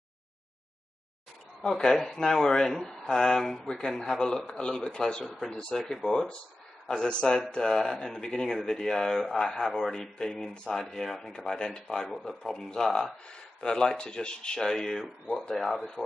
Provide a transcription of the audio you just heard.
Okay, now we're in, we can have a look a little bit closer at the printed circuit boards. As I said in the beginning of the video, I have already been inside here. I think I've identified what the problems are, but I'd like to just show you what they are before.